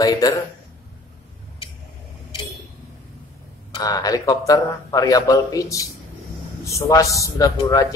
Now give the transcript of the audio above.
Glider. Nah, helikopter variable pitch, swash 90 derajat.